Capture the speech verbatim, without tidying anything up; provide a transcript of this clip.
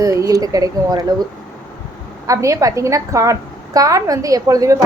Yield கிடைக்கும் ஓரளவு. அப்படியே பார்த்தீங்கன்னா கார்ன் கார்ன் வந்து எப்பொழுதுமே.